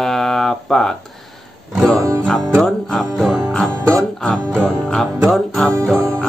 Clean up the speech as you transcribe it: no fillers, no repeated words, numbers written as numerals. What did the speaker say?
4. Down, up, down, up, down, up, down, up, down, up, down, up, down.